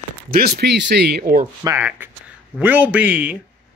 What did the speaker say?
This PC or Mac will be